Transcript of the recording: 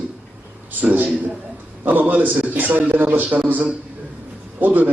süreciydi. Ama maalesef ki Sayın Genel Başkanımızın o dönem